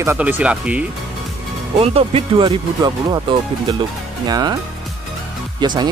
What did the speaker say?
Kita tulisi lagi. Untuk Beat 2020 atau Beat Deluxe-nya biasanya.